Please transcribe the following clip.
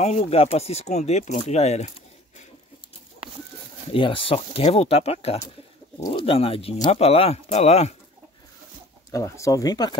Um lugar pra se esconder, pronto, já era. E ela só quer voltar pra cá. Ô, danadinho, vai pra lá, pra lá. Olha lá, só vem pra cá.